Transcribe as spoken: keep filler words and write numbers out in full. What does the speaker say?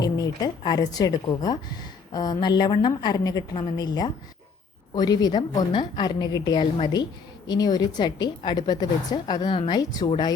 എന്നിട്ട് അരച്ചെടുക്കുക. നല്ലവണ്ണം അരഞ്ഞു കിട്ടണമെന്നില്ല, ഒരുവിധം ഒന്ന് അരഞ്ഞു കിട്ടിയാൽ മതി. ഇനി ഒരു ചട്ടി അടുപ്പത്ത് വെച്ച് അത് നന്നായി ചൂടായി.